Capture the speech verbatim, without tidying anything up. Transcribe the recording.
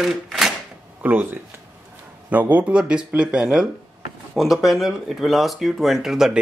Close it. Now go to the display panel. On the panel, it will ask you to enter the date.